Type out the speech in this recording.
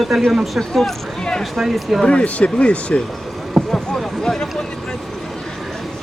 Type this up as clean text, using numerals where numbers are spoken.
Батальоном «Шахтерск» прошла весь Иловайск. Ближче, ближче.